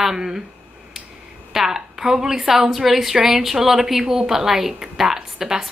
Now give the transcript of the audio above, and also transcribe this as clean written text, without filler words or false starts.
That probably sounds really strange to a lot of people, but like that's the best